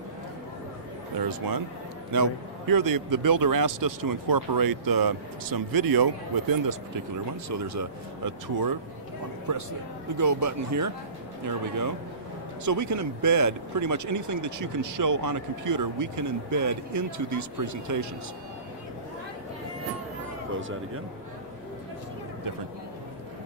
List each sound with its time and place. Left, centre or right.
2.1 s a man's voice: right
10.1 s speech: right